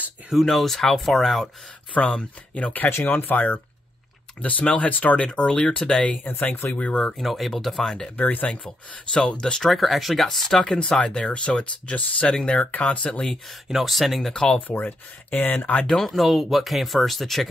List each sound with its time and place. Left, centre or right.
0.4 s speech: centre
2.0 s speech: left
2.9 s speech: left
7.2 s speech: centre
8.2 s speech: left
8.6 s speech: centre
9.7 s speech: centre
10.6 s speech: centre; by 13.2 s left
13.7 s speech: centre
14.3 s speech: centre
14.7 s speech: left
15.6 s speech: left
15.9 s speech: centre